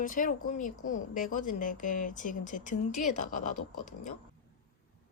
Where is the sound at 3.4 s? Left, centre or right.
Left.